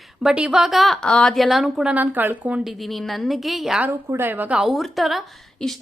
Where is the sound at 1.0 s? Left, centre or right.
Centre.